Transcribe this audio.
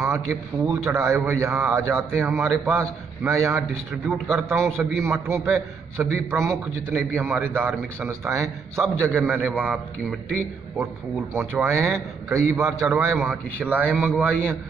वहाँ के फूल चढ़ाए हुए यहाँ आ जाते हैं हमारे पास। मैं यहाँ डिस्ट्रीब्यूट करता हूँ सभी मठों पे, सभी प्रमुख जितने भी हमारे धार्मिक संस्थाएं, सब जगह मैंने वहाँ की मिट्टी और फूल पहुँचवाए हैं, कई बार चढ़वाए, वहाँ की शिलाएं मंगवाई हैं।